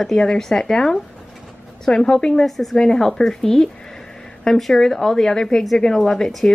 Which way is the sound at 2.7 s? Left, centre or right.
Centre.